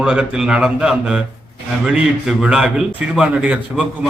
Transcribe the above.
நூலகத்தில் நடந்த அந்த வெளியீட்டு விழாவில் சினிமா நடிகர் சிவகுமார்.